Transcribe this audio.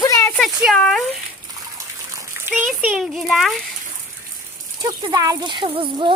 Buraya saçıyor. Sayın seyirciler. Çok güzel bir havuz bu.